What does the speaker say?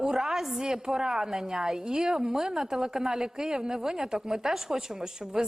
У разі поранення. І ми на телеканалі «Київ» не виняток. Ми теж хочемо, щоб ви